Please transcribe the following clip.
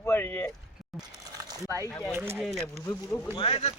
પડશે.